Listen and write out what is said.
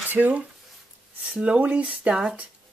To slowly start.